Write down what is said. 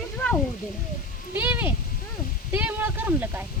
होऊ दे. TV, TV मुळे करमलं काय?